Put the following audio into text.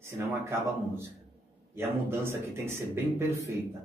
Senão acaba a música. E a mudança aqui tem que ser bem perfeita.